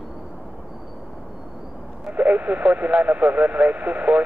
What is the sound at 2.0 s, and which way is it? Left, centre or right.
Speech, right.